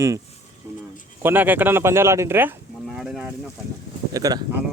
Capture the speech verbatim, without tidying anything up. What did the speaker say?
మన కొన్నాక ఎక్కడన్నా పందాలు ఆడింటారా? మొన్న ఆడిన ఆడిన పందెం. ఎక్కడ? నాలుగు.